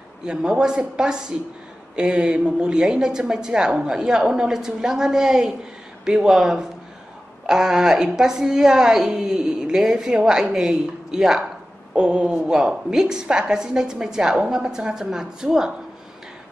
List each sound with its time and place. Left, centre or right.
0.2 s a woman's voice: centre